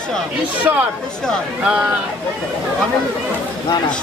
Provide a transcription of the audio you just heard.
ঈশ্বর। না না।